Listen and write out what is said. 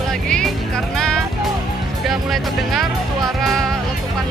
Lagi karena sudah mulai terdengar suara letupan.